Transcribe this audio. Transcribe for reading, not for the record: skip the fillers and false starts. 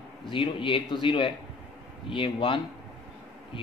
0, ये एक तो 0 है, ये 1।